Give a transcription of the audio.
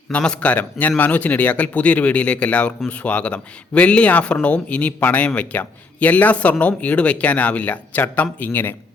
നമസ്കാരം, ഞാൻ മനോജ് നെടിയാക്കൽ. പുതിയൊരു വീഡിയോയിലേക്ക് എല്ലാവർക്കും സ്വാഗതം. വെള്ളി ആഭരണവും ഇനി പണയം വയ്ക്കാം. എല്ലാ സ്വർണവും ഈട് വയ്ക്കാനാവില്ല. ചട്ടം ഇങ്ങനെ.